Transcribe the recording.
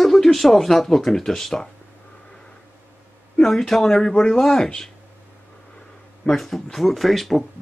Live with yourselves not looking at this stuff. You know, you're telling everybody lies. My Facebook